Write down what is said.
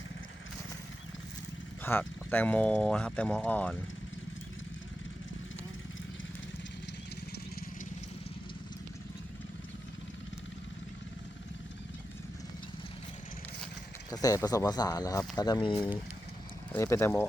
ผักแตงโมนะครับ แตงโมอ่อน เกษตรผสมผสานนะครับ ก็จะมี อันนี้เป็นแตงโม